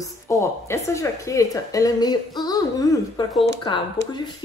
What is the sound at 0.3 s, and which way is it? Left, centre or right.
Speech, centre.